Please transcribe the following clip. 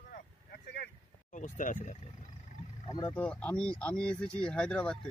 অবস্থায় আছেন আপনি? আমরা তো আমি এসেছি হায়দ্রাবাদ থেকে।